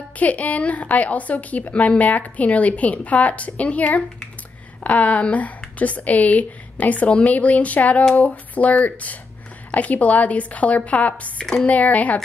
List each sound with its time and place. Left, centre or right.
0.2 s a woman's voice: left
8.0 s a woman's voice: centre